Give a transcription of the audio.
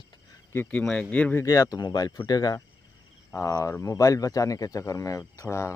क्योंकि मैं गिर भी गया तो मोबाइल फूटेगा और मोबाइल बचाने के चक्कर में थोड़ा।